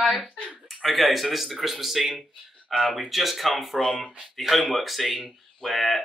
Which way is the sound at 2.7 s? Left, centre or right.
Centre.